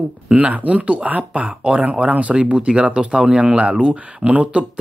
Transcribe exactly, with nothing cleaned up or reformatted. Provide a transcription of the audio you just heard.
Nah, untuk apa orang-orang seribu tiga ratus tahun yang lalu menutup